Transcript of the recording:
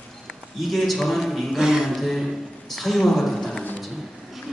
이게 저라는 민간인한테 사유화가 됐다는 거죠.